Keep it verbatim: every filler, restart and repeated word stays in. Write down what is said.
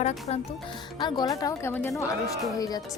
ভারাক্রান্ত, আর গলাটাও কেমন যেন আড়ষ্ট হয়ে যাচ্ছে।